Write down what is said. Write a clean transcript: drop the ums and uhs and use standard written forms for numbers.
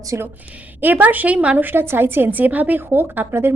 ছিল। এবার সেই মানুষটা চাইছেন যেভাবে হোক আপনাদের।